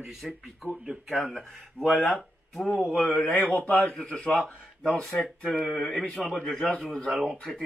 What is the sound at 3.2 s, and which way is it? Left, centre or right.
Speech, left.